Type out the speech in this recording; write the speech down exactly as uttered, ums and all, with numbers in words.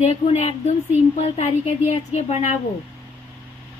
দেখুন, একদম সিম্পল তারিকা দিয়ে আজকে বানাবো।